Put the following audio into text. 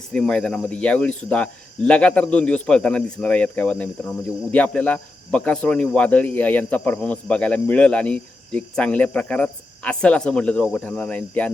मैदानामध्ये यावेळी सुद्धा लगातार 2 दिवस पळताना दिसणार आहे, यात काय वाद नाही मित्रांनो. म्हणजे उद्या आपल्याला बकासूर आणि वादळ यांचा परफॉर्मन्स बघायला मिळेल आणि एक चांगल्या प्रकारात असेल असं म्हटलं तर अवघड ठरणार नाही. त्या.